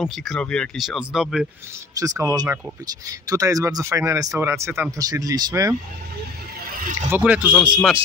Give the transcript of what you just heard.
Krowie, jakieś ozdoby, wszystko można kupić. Tutaj jest bardzo fajna restauracja, tam też jedliśmy. W ogóle tu są smaczne.